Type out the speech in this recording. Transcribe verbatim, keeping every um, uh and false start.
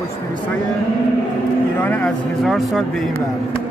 خوشنویسای ایران از هزار سال به این ور.